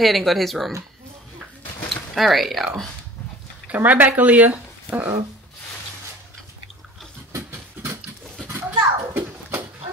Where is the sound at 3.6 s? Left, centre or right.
Right.